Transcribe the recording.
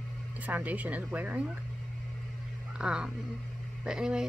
The foundation is wearing. But anyway,